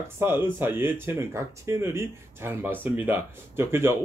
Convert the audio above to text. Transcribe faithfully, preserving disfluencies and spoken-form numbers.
약사, 의사, 예채는 각 채널이 잘 맞습니다. 저 그죠?